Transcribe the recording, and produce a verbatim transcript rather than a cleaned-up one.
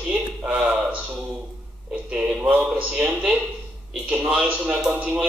A su este, nuevo presidente y que no es una continuidad.